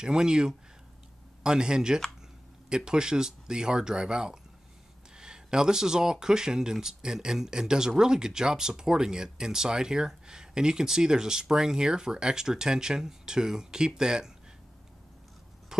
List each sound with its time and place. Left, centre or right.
0.0 s speech: centre